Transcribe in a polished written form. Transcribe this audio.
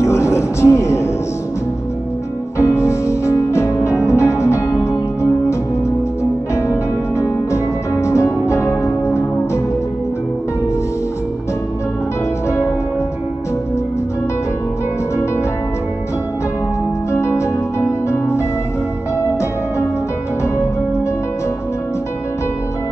Tears.